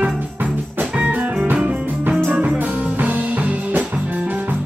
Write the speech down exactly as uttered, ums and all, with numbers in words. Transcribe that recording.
(no speech)